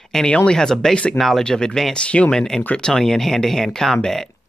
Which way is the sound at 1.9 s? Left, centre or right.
Left.